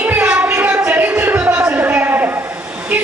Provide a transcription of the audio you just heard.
पे आदमी का चरित्र पता चलता है कि।